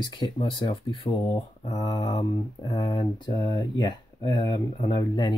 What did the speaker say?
Kit myself before, yeah, I know Lenny.